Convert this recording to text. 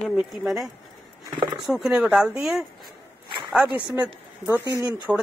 ये मिट्टी मैंने सूखने को डाल दी है। अब इसमें 2-3 दिन छोड़।